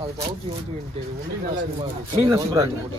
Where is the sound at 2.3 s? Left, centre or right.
Centre.